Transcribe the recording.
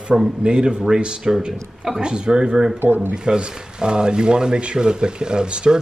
From native raised sturgeon, which is very, very important because you want to make sure that the sturgeon.